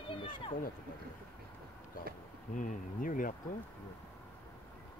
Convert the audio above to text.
25 dakika oynadı bari. Daha. Niye öyle yaptı?